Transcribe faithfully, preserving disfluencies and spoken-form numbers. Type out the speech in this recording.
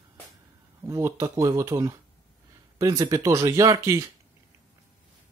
Вот такой вот он. В принципе, тоже яркий.